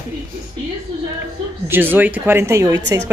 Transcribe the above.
18h48, 6h48.